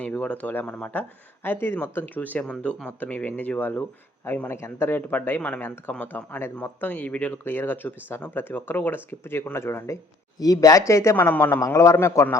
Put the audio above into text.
ఇవి కూడా తోలామన్నమాట. అయితే ఇది మొత్తం చూసే ముందు మొత్తం ఇవి ఎన్ని జీవాలు, అవి మనకి ఎంత రేటు పడ్డాయి, మనం ఎంత అమ్ముతాం అనేది మొత్తం ఈ వీడియోలో క్లియర్గా చూపిస్తాను. ప్రతి ఒక్కరూ కూడా స్కిప్ చేయకుండా చూడండి. ఈ బ్యాచ్ అయితే మనం మొన్న మంగళవారమే కొన్నాం.